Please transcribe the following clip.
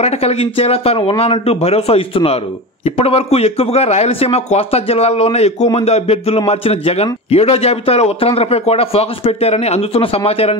ఊరట కలిగించేలా తాను ఉన్నానంటూ భరోసా ఇస్తున్నారు. ఇప్పటి వరకు ఎక్కువగా రాయలసీమ, కోస్తా జిల్లాల్లోనే ఎక్కువ మంది అభ్యర్థులను మార్చిన జగన్ ఏడో జాబితాలో ఉత్తరాంధ్రపై కూడా ఫోకస్ పెట్టారని అందుతున్న సమాచారాన్ని.